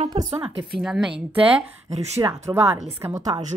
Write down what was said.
Una persona che finalmente riuscirà a trovare l'escamotage.